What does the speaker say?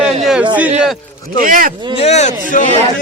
Ні, всі ні. Ні! Ні, всьо.